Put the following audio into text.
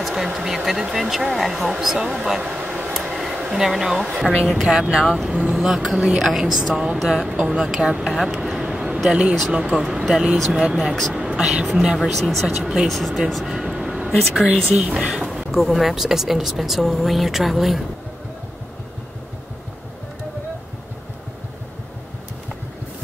It's going to be a good adventure, I hope so, but you never know. I'm in a cab now. Luckily, I installed the Ola Cab app. Delhi is local. Delhi is Mad Max. I have never seen such a place as this. It's crazy. Google Maps is indispensable when you're traveling.